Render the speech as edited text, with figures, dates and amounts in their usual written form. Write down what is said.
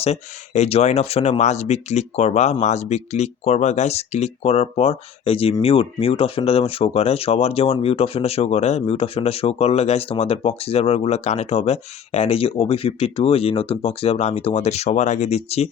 এই জয়েন অপশনে must be click করবা, must be click করবা গাইস। ক্লিক করার পর এই যে মিউট অপশনটা যেমন শো করে, সবার যেমন মিউট অপশনটা শো করে, মিউট অপশনটা শো করলে গাইস তোমাদের প্রক্সি সার্ভারগুলো কানেক্ট হবে। অ্যান্ড এই যে OB52, এই যে নতুন প্রক্সি সার্ভার আমি তোমাদের সবার আগে দিচ্ছি।